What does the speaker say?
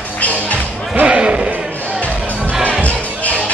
Hey!